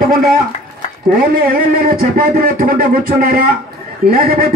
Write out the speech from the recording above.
Only ఇళ్లలోనే చపాతీలు ఎత్తుకుంటూ కూర్చున్నారా, లేకపోతే?